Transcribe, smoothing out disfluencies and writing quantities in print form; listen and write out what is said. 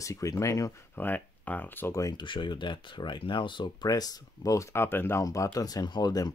Secret menu. So I'm also going to show you that right now. So press both up and down buttons and hold them.